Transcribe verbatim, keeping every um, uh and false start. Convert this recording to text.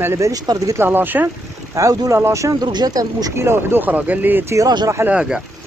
على باليش طردقت له la chaîne، عاودوا له la chaîne. دروك جات مشكلة واحدة أخرى، قال لي tirage راح لها كاع.